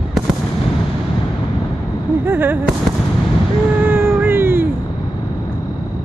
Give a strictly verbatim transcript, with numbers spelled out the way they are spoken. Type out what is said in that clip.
Ooh-wee.